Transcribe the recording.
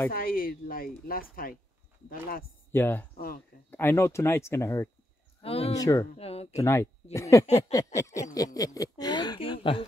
Side like last time, the last. Yeah. Oh, okay. I know tonight's gonna hurt. I'm sure. Okay. Tonight. You